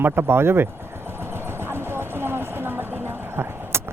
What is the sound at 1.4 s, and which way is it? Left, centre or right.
Vehicle, right.